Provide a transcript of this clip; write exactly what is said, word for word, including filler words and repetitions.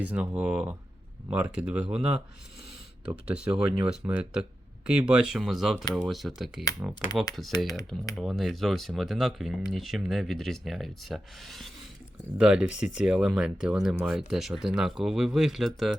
Різного марки двигуна. Тобто сьогодні ось ми такий бачимо, завтра ось отакий. Ну, по факту це, я думаю, вони зовсім одинакові, нічим не відрізняються. Далі всі ці елементи, вони мають теж одинаковий вигляд.